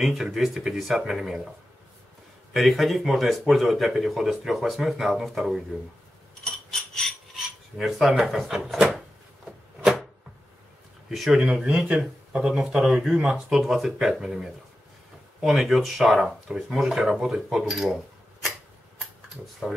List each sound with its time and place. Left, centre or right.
0.0 s speech: centre
2.5 s speech: centre
6.7 s a sound: centre
7.7 s speech: centre
11.1 s speech: centre
11.4 s speech: centre